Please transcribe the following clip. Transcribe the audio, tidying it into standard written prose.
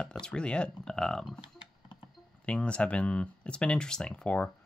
That's really it. Things have been, it's been interesting for